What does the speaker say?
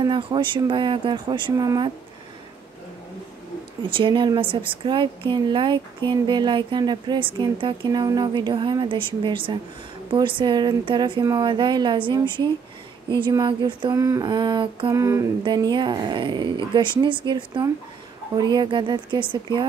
خوش شم بایه. اگر خوش شم آمد، چینل ما سبسکرایب کن، لایک کن، بیل آیکن را پریس کن تا که نو نو ویدیوهای ما دشم برسه. بور سر طرف موادای لازم شی. اینجی ما گرفتم کم دنیا، گشنیز گرفتم اور یک عدد که استه پیاز.